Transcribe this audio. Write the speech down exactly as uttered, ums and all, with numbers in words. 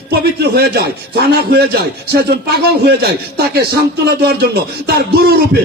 পবিত্র হয়ে যায়, ফানা হয়ে যায়, সেজন পাগল হয়ে যায়, তাকে সান্ত্বনা দেওয়ার জন্য তার গুরু রূপে।